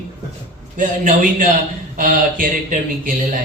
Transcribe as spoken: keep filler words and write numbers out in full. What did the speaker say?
नवीन character मी केलेला आहे.